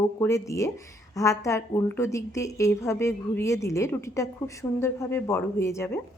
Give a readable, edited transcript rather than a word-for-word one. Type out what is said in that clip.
করে দিয়ে হাতার উল্টো দিক দিয়ে এইভাবে ঘুরিয়ে দিলে রুটিটা খুব সুন্দরভাবে বড় হয়ে যাবে।